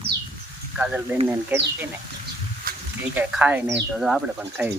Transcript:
કાજલ બેનને કહેતી હતી ને એ કઈ ખાય નહીં, તો આપણે પણ ખાઈ.